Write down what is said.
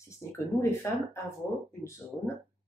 Si ce n'est que nous, les femmes, avons une zone